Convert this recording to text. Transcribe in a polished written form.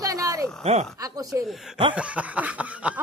Nari. Ha? Ako sini. Ha?